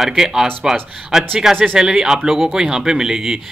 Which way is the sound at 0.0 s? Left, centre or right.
Centre.